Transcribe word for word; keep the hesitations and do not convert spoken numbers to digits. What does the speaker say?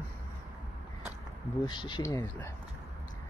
Błyszczy się nieźle.